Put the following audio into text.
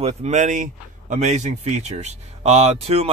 With many amazing features. Two of my